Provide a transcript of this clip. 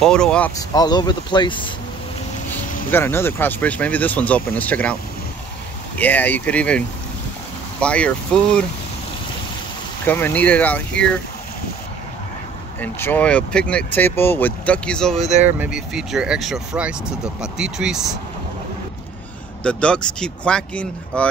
Photo ops all over the place. We got another cross bridge. Maybe this one's open. Let's check it out. Yeah, you could even buy your food. Come and eat it out here. Enjoy a picnic table with duckies over there. Maybe feed your extra fries to the patitris. The ducks keep quacking.